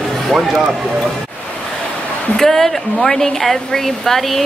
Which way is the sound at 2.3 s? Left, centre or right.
Centre.